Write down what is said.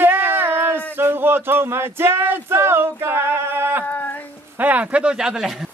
生活充满节奏感。哎呀，快到家子了。